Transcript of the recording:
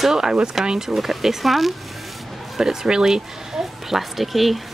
So I was going to look at this one, but it's really plasticky.